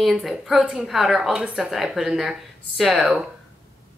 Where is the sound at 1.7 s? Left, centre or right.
Centre.